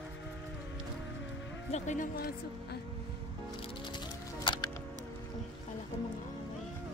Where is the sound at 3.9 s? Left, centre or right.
Centre.